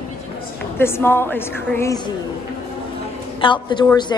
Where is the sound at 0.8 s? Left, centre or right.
Centre.